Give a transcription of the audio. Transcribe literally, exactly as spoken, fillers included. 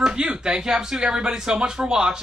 Review. Thank you absolutely everybody so much for watching.